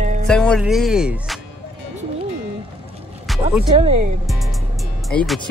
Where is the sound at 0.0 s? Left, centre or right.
Right.